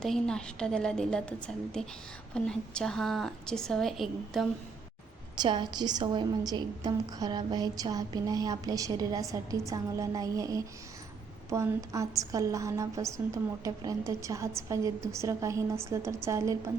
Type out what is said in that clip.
कोणताही नाश्ता त्याला दिला तर चालते, पण चहाची सवय म्हणजे एकदम खराब आहे. चहा पिणं हे आपल्या शरीरासाठी चांगलं नाही आहे. पण आजकाल लहानापासून तर मोठ्यापर्यंत चहाच पाहिजे. दुसरं काही नसलं तर चालेल, पण.